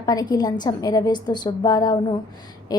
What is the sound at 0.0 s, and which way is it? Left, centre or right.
A woman's voice, centre.